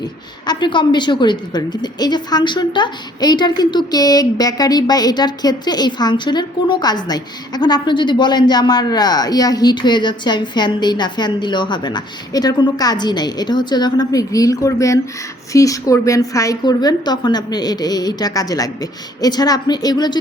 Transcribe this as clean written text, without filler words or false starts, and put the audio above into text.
আপনি কম বেশিও করে দিতে পারেন। কিন্তু এই যে ফাংশনটা, এইটার কিন্তু কেক, বেকারি বা এটার ক্ষেত্রে এই ফাংশনের কোনো কাজ নাই। এখন আপনি যদি বলেন যে আমার হিট হয়ে যাচ্ছে, আমি ফ্যান দিই না, ফ্যান দিলেও হবে না, এটার কোনো কাজই নাই। এটা হচ্ছে যখন আপনি গ্রিল করবেন, ফিশ করবেন, ফ্রাই করবেন, তখন আপনি এইটা কাজে লাগবে। এছাড়া আপনি এগুলো যদি